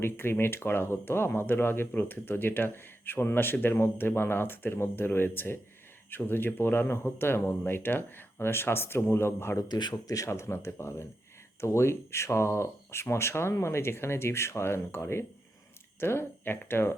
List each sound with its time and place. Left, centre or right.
0.0 s speech: left
9.6 s speech: left
10.2 s speech: left